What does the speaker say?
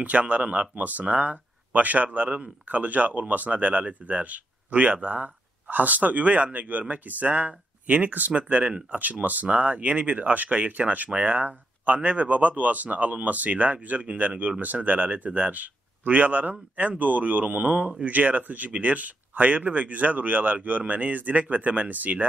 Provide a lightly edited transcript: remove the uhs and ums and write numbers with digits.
İmkanların artmasına, başarıların kalıcı olmasına delalet eder. Rüyada hasta üvey anne görmek ise yeni kısmetlerin açılmasına, yeni bir aşka yelken açmaya, anne ve baba duasına alınmasıyla güzel günlerin görülmesine delalet eder. Rüyaların en doğru yorumunu yüce yaratıcı bilir. Hayırlı ve güzel rüyalar görmeniz dilek ve temennisiyle.